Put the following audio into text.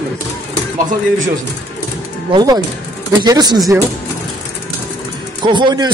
Maksat yeni bir şey olsun. Vallahi becerirsiniz ya. Kof oynuyor.